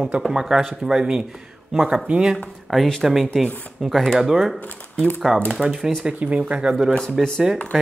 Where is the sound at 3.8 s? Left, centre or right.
Centre.